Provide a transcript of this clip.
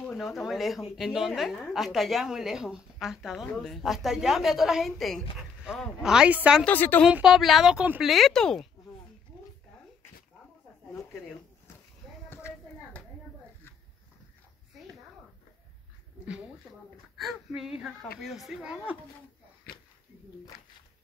No, está muy lejos. ¿En dónde? Hasta allá, muy lejos. ¿Hasta dónde? Hasta allá, mira toda la gente. Oh. Ay, santo, si esto es un poblado completo. No creo. Vengan por este lado, vengan por aquí. Sí, vamos. Mucho, vamos. Mi hija, rápido, sí, vamos.